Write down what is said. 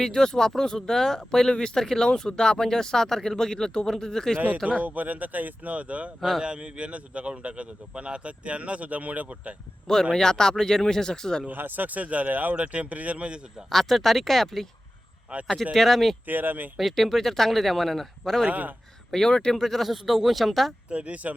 20 दिवस वापरून सुद्धा, पहिलं 20 तारखेला लावून सुद्धा आपण जेव्हा 6 तारखेला बघितलं, तोपर्यंत तिथं काहीच नाही, नव्हतं ना? तोपर्यंत काहीच नव्हतं. म्हणजे आम्ही बेणं सुद्धा काढून टाकत होतो, पण आता त्यांना सुद्धा मुळ्या फुटताय. बरं, म्हणजे आता आपलं जर्मिनेशन सक्सेस झालं. हा, सक्सेस झालाय आवडा टेम्परेचर मध्ये सुद्धा. आजचं तारीख काय आपली? आजची 13 मे. 13 मे. म्हणजे टेम्परेचर चांगलं आहे त्या मानानं, बरोबर आहे की नाही? पण एवढं टेम्परेचर असून सुद्धा उगवण क्षमता तरी.